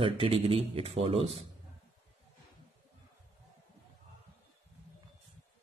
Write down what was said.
30 degree it follows.